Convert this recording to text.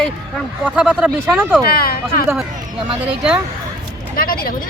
কারণ কথাবার্তা মেশানো তো অসুবিধা হয়। আমাদের এইটা। ঢাকা দিয়ে রাখো।